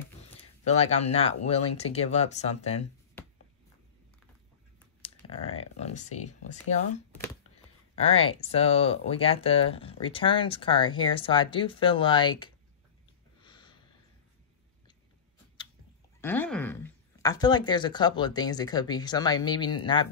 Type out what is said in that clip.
Feel like I'm not willing to give up something. All right, let me see. What's here? All right, so we got the returns card here. So I do feel like, I feel like there's a couple of things that could be somebody maybe not.